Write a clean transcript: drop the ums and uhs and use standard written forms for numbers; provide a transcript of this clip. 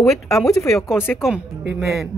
Wait, I'm waiting for your call. Say come. Amen.